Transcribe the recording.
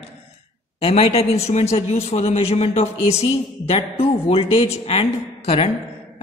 MI type instruments are used for the measurement of AC, that too voltage and current.